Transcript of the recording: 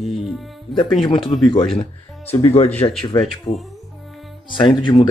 E depende muito do bigode, né? Se o bigode já tiver, tipo, saindo de muda.